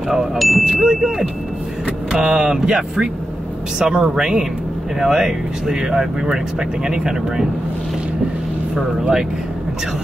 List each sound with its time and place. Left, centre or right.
0.1 s speech: centre
0.7 s speech: centre
2.1 s speech: centre